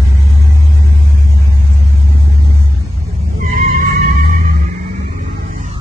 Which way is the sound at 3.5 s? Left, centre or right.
Right.